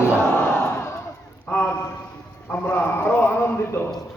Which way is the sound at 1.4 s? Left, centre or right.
Left.